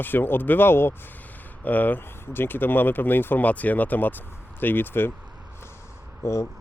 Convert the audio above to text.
Się odbywało. Dzięki temu mamy pewne informacje na temat tej bitwy.